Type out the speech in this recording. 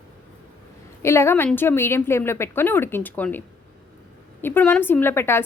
ఇలాగా మంచిగా మీడియం ఫ్లేమ్లో పెట్టుకొని ఉడికించుకోండి. ఇప్పుడు మనం సిమ్లో పెట్టాల్సిన